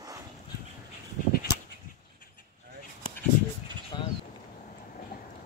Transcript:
All right. Five.